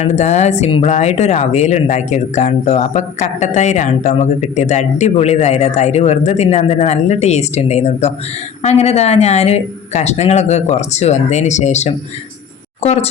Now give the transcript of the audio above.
ഇതാ സിമ്പിളായിട്ടൊരു അവിയൽ ഉണ്ടാക്കിയെടുക്കാൻ കേട്ടോ. അപ്പോൾ കട്ടത്തൈരാണ് കേട്ടോ നമുക്ക് കിട്ടിയത്. അടിപൊളി തൈര് വെറുതെ തിന്നാൻ തന്നെ നല്ല ടേസ്റ്റ് ഉണ്ടായിരുന്നു കേട്ടോ. അങ്ങനെ ഇതാ ഞാൻ കഷ്ണങ്ങളൊക്കെ കുറച്ച് വന്നതിന് ശേഷം കുറച്ച്.